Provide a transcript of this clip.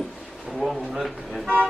هو هناك.